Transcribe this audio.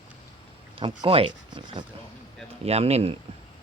ทำก้อยนะครับ พยายามเน้น